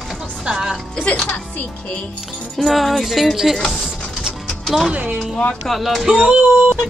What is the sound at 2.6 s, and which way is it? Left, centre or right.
Music, centre.